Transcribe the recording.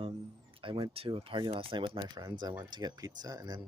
I went to a party last night with my friends. I went to get pizza and then